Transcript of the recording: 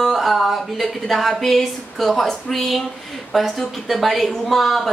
Bila kita dah habis ke hot spring, lepas tu kita balik rumah.